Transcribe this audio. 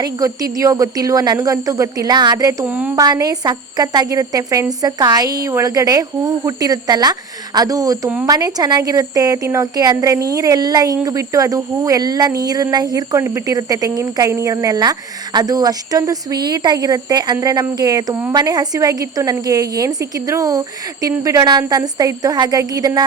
ಯಾರಿಗೆ ಗೊತ್ತಿದೆಯೋ ಗೊತ್ತಿಲ್ವೋ ನನಗಂತೂ ಗೊತ್ತಿಲ್ಲ, ಆದರೆ ತುಂಬಾ ಸಖತ್ತಾಗಿರುತ್ತೆ ಫ್ರೆಂಡ್ಸ್. ಕಾಯಿ ಒಳಗಡೆ ಹೂ ಹುಟ್ಟಿರುತ್ತಲ್ಲ, ಅದು ತುಂಬಾ ಚೆನ್ನಾಗಿರುತ್ತೆ ತಿನ್ನೋಕೆ. ಅಂದರೆ ನೀರೆಲ್ಲ ಹಿಂಗೆ ಬಿಟ್ಟು ಅದು ಹೂ ಎಲ್ಲ ನೀರನ್ನು ಹೀರ್ಕೊಂಡು ಬಿಟ್ಟಿರುತ್ತೆ, ತೆಂಗಿನಕಾಯಿ ನೀರನ್ನೆಲ್ಲ. ಅದು ಅಷ್ಟೊಂದು ಸ್ವೀಟಾಗಿರುತ್ತೆ. ಅಂದರೆ ನಮಗೆ ತುಂಬಾ ಹಸಿವಾಗಿತ್ತು, ನನಗೆ ಏನು ಸಿಕ್ಕಿದ್ರೂ ತಿಂದ್ಬಿಡೋಣ ಅಂತ ಅನಿಸ್ತಾ ಇತ್ತು. ಹಾಗಾಗಿ ಇದನ್ನು.